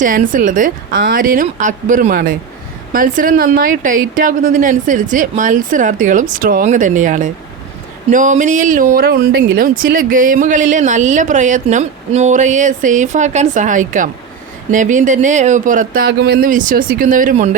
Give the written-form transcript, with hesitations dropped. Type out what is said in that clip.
Chance ഉള്ളത് ആര്യനും അക്ബറുമാണ്. മത്സരം നന്നായി ടൈറ്റാകുന്നതിനനുസരിച്ച് മത്സരാർത്ഥികളും സ്ട്രോങ് തന്നെയാണ്. നോമിനിയിൽ നൂറ ഉണ്ടെങ്കിലും ചില ഗെയിമുകളിലെ നല്ല പ്രയത്നം നൂറയെ സേഫാക്കാൻ സഹായിക്കാം. നവീൻ തന്നെ പുറത്താകുമെന്ന് വിശ്വസിക്കുന്നവരുമുണ്ട്.